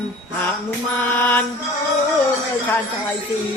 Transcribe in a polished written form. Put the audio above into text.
หนุมานเอ้ยชาญชัยศรี